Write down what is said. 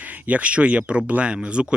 Якщо є проблеми з